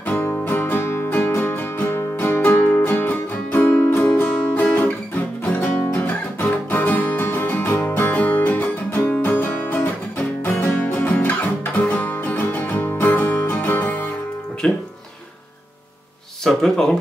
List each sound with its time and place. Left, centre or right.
0.0 s music: left; by 14.8 s centre
16.4 s speech: centre